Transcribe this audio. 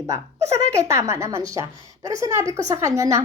Iba. Kung sa bagay, tama naman siya. Pero sinabi ko sa kanya na,